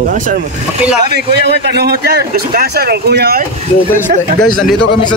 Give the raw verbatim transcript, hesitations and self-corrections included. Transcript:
Gasa mo. Pila. Sabi kuya, oy panuhot yan. Gasa ang kuya oy. So guys, guys, nandito kami sa